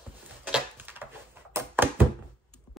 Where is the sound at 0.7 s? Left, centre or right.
Right.